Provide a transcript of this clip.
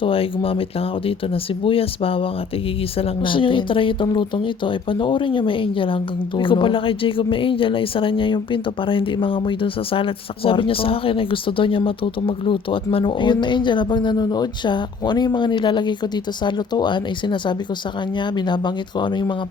Ay gumamit lang ako dito ng sibuyas, bawang at igigisa lang natin. Gusto nyo itry itong lutong ito ay panoorin niyo, my angel, hanggang dulo. Sabi ko pala kay Jacob, my angel, ay isara niya yung pinto para hindi mangamoy dun sa sala at sa kwarto. Sabi niya sa akin ay gusto daw niya matuto magluto at manood. Ayun, my angel, habang nanonood siya, kung ano yung mga nilalagay ko dito sa lutuan ay sinasabi ko sa kanya, binabanggit ko ano yung mga